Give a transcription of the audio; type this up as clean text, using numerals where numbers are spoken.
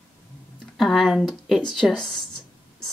And it's just